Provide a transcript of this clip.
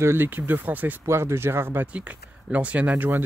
De l'équipe de France Espoir de Gérard Baticle, l'ancien adjoint